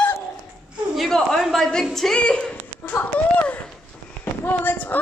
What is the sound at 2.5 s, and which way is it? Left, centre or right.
Speech, left.